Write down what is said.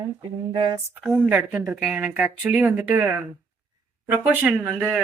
இந்த ஸ்பூனில் எடுத்துட்டு இருக்கேன். எனக்கு ஆக்சுவலி வந்துட்டு ப்ரொப்போர்ஷன் வந்து.